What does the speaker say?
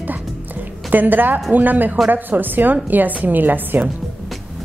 Tendrá una mejor absorción y asimilación.